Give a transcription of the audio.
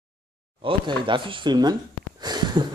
Okay, darf ich filmen?